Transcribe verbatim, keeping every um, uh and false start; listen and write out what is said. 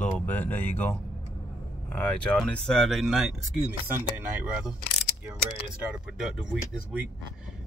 Little bit. There you go. All right, y'all. On this Saturday night, excuse me, Sunday night rather. Getting ready to start a productive week this week.